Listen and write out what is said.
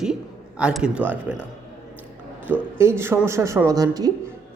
আর কিন্তু আসবে না। তো এই সমস্যার সমাধানটি।